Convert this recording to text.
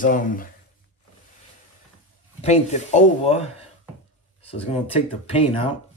Painted over, so it's going to take the paint out.